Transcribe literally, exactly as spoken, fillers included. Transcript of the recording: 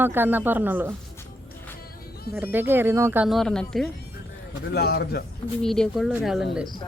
നോക്കാന്നാ പറഞ്ഞോളൂ. വെറുതെ കയറി നോക്കാന്ന് പറഞ്ഞിട്ട് വീഡിയോ കോളിൽ ഒരാളുണ്ട്.